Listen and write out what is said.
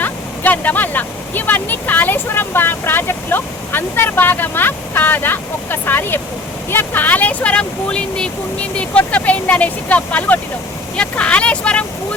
గంధమల్ల, ఇవన్నీ కాళేశ్వరం ప్రాజెక్టులో అంతర్భాగమా కాదా ఒక్కసారి చెప్పు. ఇక కాళేశ్వరం కూలింది, కుంగింది, కొట్టుకపోయింది అనేసి గప్పాలు కొట్టినావు. ఇక కాళేశ్వరం.